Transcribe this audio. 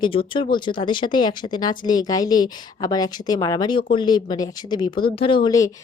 জোচ্চোর বলছো, তাদের সাথে একসাথে নাচলে গাইলে, আবার একসাথে মারামারিও করলে, মানে একসাথে বিপদ উদ্ধারও হলে।